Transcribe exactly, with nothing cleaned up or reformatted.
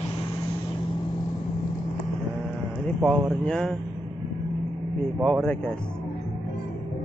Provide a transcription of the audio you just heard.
Nah, ini powernya, ini powernya guys.